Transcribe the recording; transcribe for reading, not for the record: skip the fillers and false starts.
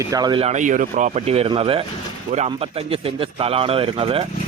ചുറ്റളവിലാണ് ഈ ഒരു പ്രോപ്പർട്ടി വരുന്നത്. ഒരു 55 സെൻറ്റ് സ്ഥലമാണ് വരുന്നത്.